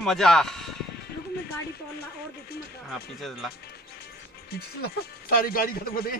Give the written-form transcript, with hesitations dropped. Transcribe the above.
मजा। रुको मैं गाड़ी पर और देती हूँ। हाँ पीछे से ला। सारी गाड़ी खत्म कर दी।